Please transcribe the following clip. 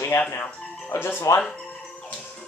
We have now? Oh, just one?